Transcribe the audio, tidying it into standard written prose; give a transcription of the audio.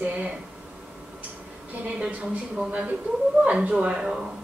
걔네들 정신건강이 너무 안 좋아요.